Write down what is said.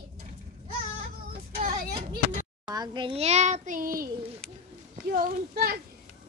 Огня ты. Чё он так?